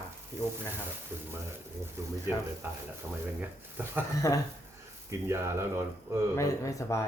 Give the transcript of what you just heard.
พี่อุ๊บนะครับ ขอบคุณมากโอ้ดูไม่เจอเลยตายแล้วทำไมเป็นไง กินยาแล้วนอน เออ ไม่สบาย.